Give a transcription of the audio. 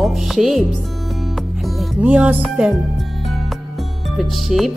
Of shapes. And let me ask them, which shape